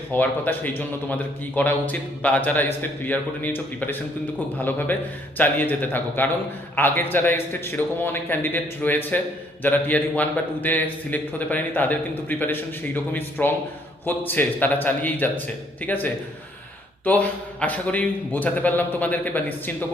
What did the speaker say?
হওয়ার কথা, সেই জন্য তোমাদের কি করা উচিত, বা যারা স্টেট ক্লিয়ার করে নিয়েছো প্রিপারেশন কিন্তু খুব ভালোভাবে চালিয়ে যেতে থাকো, কারণ আগের যারা স্টেট সেরকমও অনেক ক্যান্ডিডেট রয়েছে যারা টিআরই 1 বা 2-তে সিলেক্ট হতে পারেনি, তাদের কিন্তু প্রিপারেশন সেই রকমই স্ট্রং হচ্ছে, তারা চালিয়েই যাচ্ছে, ঠিক আছে। তো আশা করি বোঝাতে পারলাম তোমাদেরকে বা নিশ্চিন্ত।